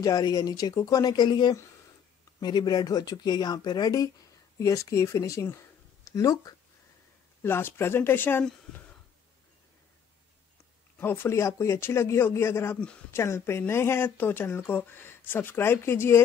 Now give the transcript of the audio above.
जा रही है नीचे कुक होने के लिए। मेरी ब्रेड हो चुकी है यहाँ पे रेडी। ये इसकी finishing look, last presentation. Hopefully आपको ये अच्छी लगी होगी। अगर आप चैनल पे नए हैं तो चैनल को सब्सक्राइब कीजिए।